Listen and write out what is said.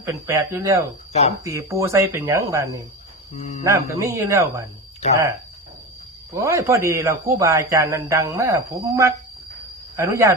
เป็นแปดอยู่แล้ว ครับ ผมตีปูใส่เป็นหยังบานนี้ น้ำก็มีอยู่แล้วบานนี้ ครับ โอ้ย พอดีเราครูบาอาจารย์นั้นดังมาก ผมมักอนุญาต